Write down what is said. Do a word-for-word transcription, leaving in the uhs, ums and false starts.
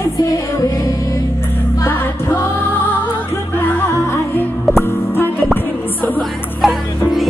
เซเว่น บาทโท คือกลาย พากันขึ้นสวรรค์